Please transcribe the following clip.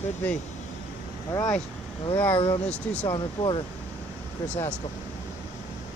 Could be. All right, here we are, Real News Tucson reporter, Chris Haskell.